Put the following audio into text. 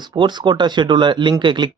Sports quota ஷெட்யூலை லிங்கை click.